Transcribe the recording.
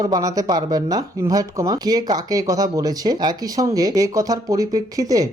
বানাতে পারবেন না, ইনভার্টেড কমা। কে কাকে এই কথা বলেছে? একই সঙ্গে এই কথার পরিপ্রেক্ষিতে